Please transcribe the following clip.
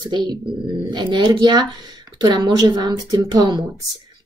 Tutaj energia, która może Wam w tym pomóc.